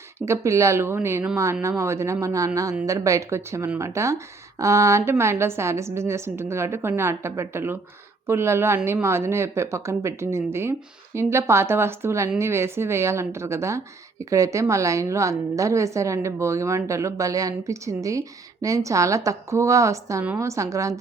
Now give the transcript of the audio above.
ఇంకా పిల్లలు, నేను, మా అన్న, మా వదిన, మా నాన్న అందరు బయటకు వచ్చామన్నమాట. అంటే మా ఇంట్లో శారీస్ బిజినెస్ ఉంటుంది కాబట్టి కొన్ని అట్టపెట్టెలు, పుల్లలు అన్నీ మా వదిన పక్కన పెట్టింది. ఇంట్లో పాత వస్తువులు అన్నీ వేసి వేయాలంటారు కదా, ఇక్కడైతే మా లైన్లో అందరు వేశారండి భోగి మంటలు. భలే అనిపించింది. నేను చాలా తక్కువగా వస్తాను సంక్రాంతి.